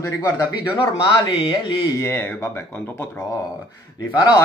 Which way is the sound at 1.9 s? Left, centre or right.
Left.